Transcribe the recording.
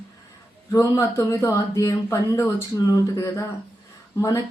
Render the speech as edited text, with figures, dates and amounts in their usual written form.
రోమా 9వ అధ్యాయం 12వ వచనంలో ఉంటుంది కదా, మన.